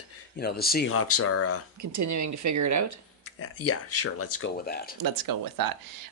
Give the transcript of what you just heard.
You know, the Seahawks are continuing to figure it out. Yeah, sure. Let's go with that. Let's go with that.